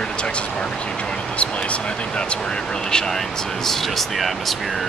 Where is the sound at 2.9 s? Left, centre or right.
Centre.